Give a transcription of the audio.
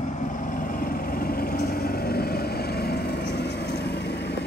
(no speech)